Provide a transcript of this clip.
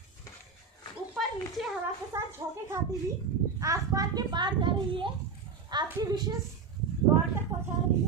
ऊपर नीचे हवा के साथ झोंके खाती हुई आसमान के पार जा रही है, आपकी विशेष गॉड तक पहुंचा रही है।